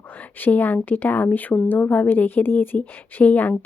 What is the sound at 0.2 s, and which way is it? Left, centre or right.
A woman's voice, left.